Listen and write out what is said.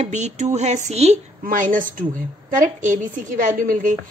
B 2 है, C -2 है, correct. ABC की वैल्यू मिल गई।